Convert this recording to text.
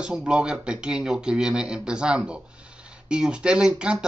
Es un blogger pequeño que viene empezando y usted le encanta.